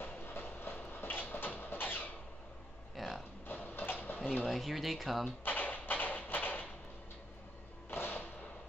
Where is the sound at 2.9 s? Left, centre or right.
Centre.